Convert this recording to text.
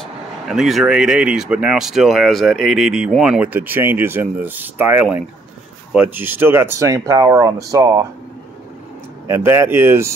And these are 880s, but now still has that 881 with the changes in the styling. But you still got the same power on the saw. And that is